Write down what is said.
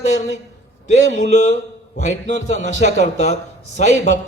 तयार नाही. ते मुलं व्हाईटनरचा नशा करतात. साई भक्त.